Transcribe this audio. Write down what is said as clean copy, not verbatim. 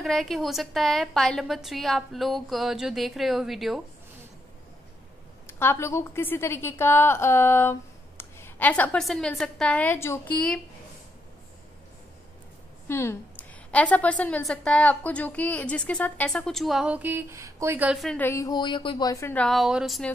रहा है कि हो सकता है पाइल नंबर 3 आप लोग जो देख रहे हो वीडियो, आप लोगों को किसी तरीके का ऐसा पर्सन मिल सकता है जो कि ऐसा पर्सन मिल सकता है आपको जो कि जिसके साथ ऐसा कुछ हुआ हो कि कोई गर्लफ्रेंड रही हो या कोई बॉयफ्रेंड रहा हो और उसने।